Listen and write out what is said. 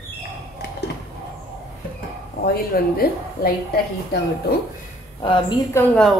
Oil வந்து லைட்டாக heat ஆகட்டும். பீர்க்கங்காய்.